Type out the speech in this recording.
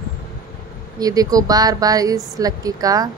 ये देखो बार बार इस लक्की का।